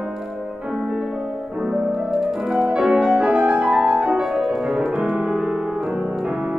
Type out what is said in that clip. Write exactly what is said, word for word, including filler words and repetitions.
(no speech)